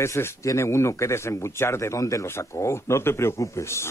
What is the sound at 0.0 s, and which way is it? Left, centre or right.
A man's voice, left.